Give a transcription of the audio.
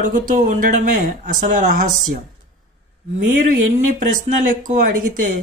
అడుగుతూ ఉండడమే అసలు రహస్యం. మీరు ఎన్ని ప్రశ్నలు ఎక్కువ అడిగితే.